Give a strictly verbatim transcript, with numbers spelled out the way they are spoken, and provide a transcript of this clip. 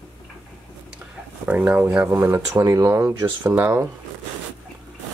Right now we have them in a twenty long just for now.